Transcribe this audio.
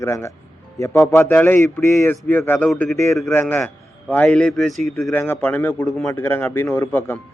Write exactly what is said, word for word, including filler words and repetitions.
இருக்கிறாங்க. எப்போ பார்த்தாலே இப்படியே எஸ்பிஓ கதை விட்டுக்கிட்டே இருக்கிறாங்க, வாயிலே பேசிக்கிட்டு இருக்கிறாங்க, பணமே கொடுக்க மாட்டேங்கிறாங்க அப்படின்னு ஒரு பக்கம்.